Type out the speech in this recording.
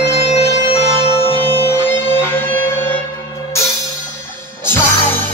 Try.